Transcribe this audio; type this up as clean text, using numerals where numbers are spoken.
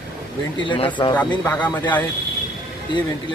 Ventilators ग्रामीण भागामध्ये आहेत, ते व्हेंटिलेटर.